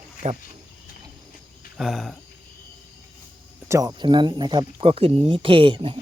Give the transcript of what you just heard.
กับ จอบฉะนั้นนะครับ ก็ขึ้นนี้เทนะ